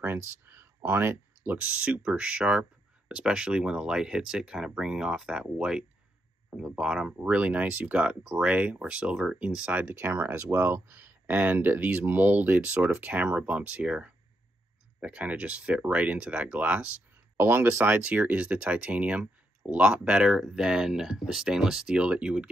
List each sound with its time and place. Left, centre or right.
0.0 s speech: right
17.4 s speech: right; by 22.5 s centre